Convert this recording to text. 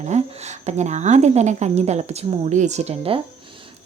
അപ്പം ഞാൻ ആദ്യം തന്നെ കഞ്ഞി തിളപ്പിച്ച് മൂടി വെച്ചിട്ടുണ്ട്.